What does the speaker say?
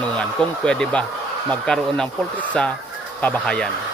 Kung pwede ba magkaroon ng poultry sa kabahayan.